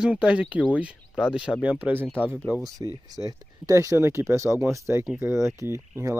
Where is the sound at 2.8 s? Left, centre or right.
Right.